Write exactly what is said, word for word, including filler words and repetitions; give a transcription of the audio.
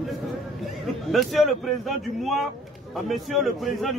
Monsieur le Président du mois, Monsieur le Président du